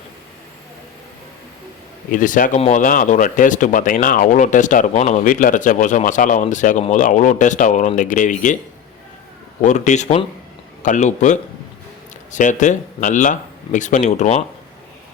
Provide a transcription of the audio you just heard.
இது சேர்க்கும் போது தான் அதோட டேஸ்ட்டு பார்த்திங்கன்னா அவ்வளோ டேஸ்ட்டாக இருக்கும். நம்ம வீட்டில் அரைச்ச போச மசாலா வந்து சேர்க்கும் போது அவ்வளோ டேஸ்ட்டாக வரும் இந்த கிரேவிக்கு. 1 டீஸ்பூன் கல் உப்பு சேர்த்து நல்லா மிக்ஸ் பண்ணி விட்ருவோம்.